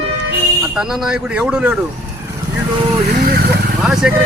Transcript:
అట్టన్న నాయకుడు ఎవడు లేడు. వీళ్ళు ఎన్ని రాజశేఖర.